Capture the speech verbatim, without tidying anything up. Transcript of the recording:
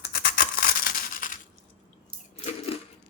(no speech)